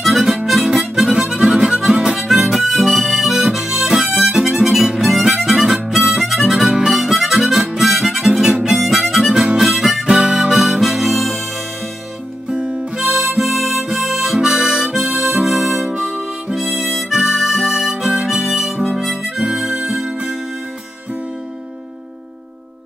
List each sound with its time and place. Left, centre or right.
0.0 s harmonica: centre
0.7 s harmonica: centre
2.1 s harmonica: centre
9.7 s harmonica: centre
10.0 s harmonica: centre
12.4 s music: right
13.0 s harmonica: centre